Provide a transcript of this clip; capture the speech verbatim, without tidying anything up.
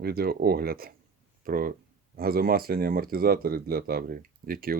Відеоогляд про газомасляні амортизатори для Таврії, які.